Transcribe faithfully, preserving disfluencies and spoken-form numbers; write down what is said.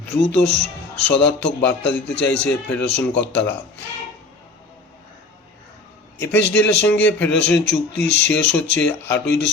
দ্রুত সদর্থক বার্তা দিতে চাইছে ফেডারেশন কর্তারা। এফএসডিএল এর সঙ্গে ফেডারেশনের চুক্তি শেষ হচ্ছে আটই।